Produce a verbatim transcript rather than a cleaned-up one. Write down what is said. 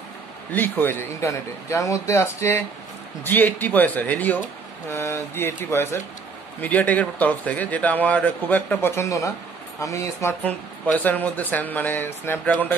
Leak হয়েছে ইন্টারনেটে, যার মধ্যে আসছে G eighty processor, Helio G eighty processor মিডিয়াটেকের তরফ থেকে, যেটা আমার খুব একটা পছন্দ না। আমি স্মার্টফোন প্রসেসরের মধ্যে স্যাম মানে স্ন্যাপড্রাগনটা।